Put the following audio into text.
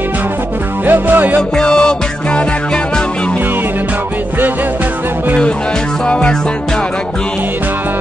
Eu vou buscar aquela menina, talvez seja esta semana, é só acertar a quina.